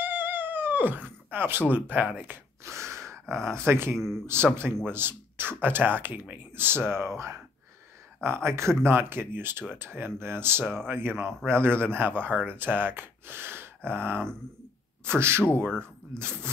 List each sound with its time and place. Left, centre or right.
0.0 s a sound: right
2.8 s gasp: right
3.5 s speech: right
8.5 s speech: right